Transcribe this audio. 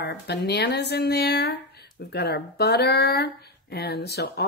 Our bananas in there. We've got our butter, and so